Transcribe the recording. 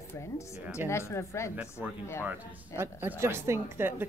Friends, international friends. The networking part is I just think that the